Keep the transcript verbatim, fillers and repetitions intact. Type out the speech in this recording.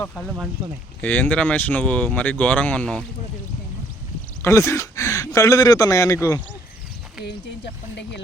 కళ్ళు మండుతున్నాయి. ఏంది రమేష్, నువ్వు మరీ ఘోరంగా ఉన్నావు. కళ్ళు తిరుగు- కళ్ళు తిరుగుతున్నాయా నీకు? ఏం చేయని చెప్పండి.